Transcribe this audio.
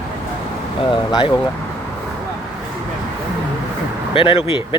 เออหลายองค์อะ เป็นไงลูกพี่เป็น